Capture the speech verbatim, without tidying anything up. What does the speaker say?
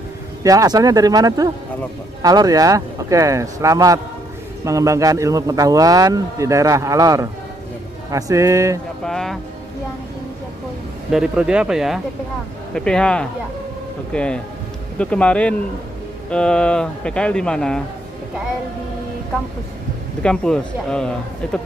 Yang asalnya dari mana tuh? Alor, Pak. Alor ya. Oke, selamat mengembangkan ilmu pengetahuan di daerah Alor. Ya, Pak. Terima kasih. Siapa? Diana Dari prodi apa ya? T P H. T P H. Ya. Oke. Itu kemarin eh, P K L di mana? P K L di kampus. Di kampus. Ya. Eh, itu.